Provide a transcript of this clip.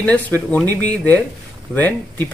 Will only be there when